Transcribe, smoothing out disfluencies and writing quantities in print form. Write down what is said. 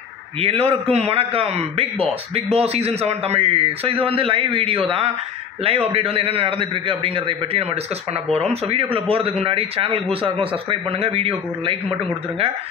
எல்லோருக்கும் வணக்கம். Bigg Boss season 7 Tamil. So இது வந்து லைவ் வீடியோ தான். லைவ் அப்டேட் வந்து என்னென்ன நடந்துட்டு இருக்கு அப்படிங்கிறதை பற்றி நம்ம டிஸ்கஸ் பண்ண போகிறோம். ஸோ வீடியோக்குள்ளே போகிறதுக்கு முன்னாடி சேனலுக்கு புதுசாக இருக்கும் சப்ஸ்கிரைப் பண்ணுங்கள், வீடியோக்கு ஒரு லைக் மட்டும் கொடுத்துருங்க.